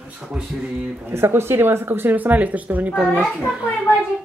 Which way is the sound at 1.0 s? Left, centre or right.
Right.